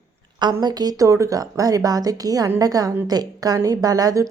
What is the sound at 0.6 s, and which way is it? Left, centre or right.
A woman's voice, right.